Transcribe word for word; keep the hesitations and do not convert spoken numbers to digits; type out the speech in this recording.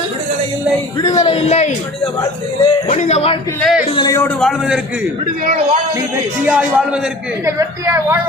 விடுதலை இல்லை. விடுதலை இல்லை. மனித வாழ்க்கையிலே, மனித வாழ்க்கையிலே விடுதலையோடு வாழ்வதற்கு, விடுதலையோடு நீ வாழ்வதற்கு, வெற்றியாய் வாழ்வதற்கு, நீங்கள் வெற்றியாய் வாழ்.